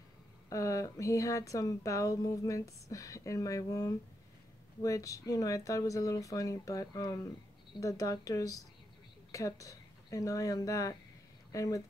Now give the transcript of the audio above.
He had some bowel movements in my womb, which, you know, I thought was a little funny, but the doctors kept an eye on that. And with